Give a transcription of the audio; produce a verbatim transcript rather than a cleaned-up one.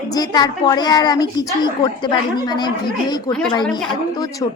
যে তারপরে আর আমি কিছুই করতে পারিনি, মানে ভিডিওই করতে পারিনি, এত ছোট।